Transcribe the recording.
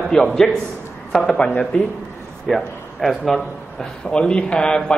Objects, Satta Paññatti, yeah, as not only have